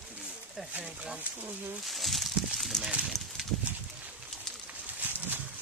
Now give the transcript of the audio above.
Ehe, grand.